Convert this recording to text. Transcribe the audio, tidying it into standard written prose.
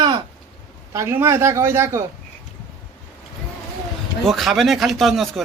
টাকলু মা দেখো, ওই দেখো, ও খাবে না, খালি তছনছ করে।